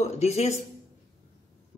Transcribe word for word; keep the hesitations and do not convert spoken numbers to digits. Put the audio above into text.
This is.